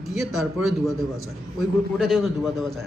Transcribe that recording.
দিয়ে তারপরে ধোয়া দেওয়া যায়, ওইগুলো ওটা দিয়েও তো ধোয়া দেওয়া যায়।